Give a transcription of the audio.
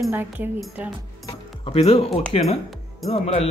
ഉണ്ടാക്കിയ വീറ്റാണ്. അപ്പോൾ ഇത് ഓക്കെയാണ്. ഇത് നമ്മളെല്ലാം.